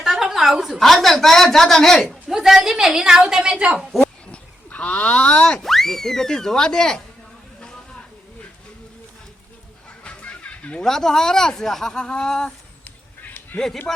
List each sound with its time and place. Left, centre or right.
0.0 s a woman's voice: centre
2.0 s a woman's voice: centre
4.0 s boing: centre
5.6 s speech: centre
7.6 s a sound: centre
10.0 s music: centre
10.8 s speech: centre
13.2 s a sound: left